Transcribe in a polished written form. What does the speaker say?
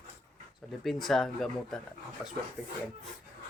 So, depensa, gamutan at pampaswerte. Yan.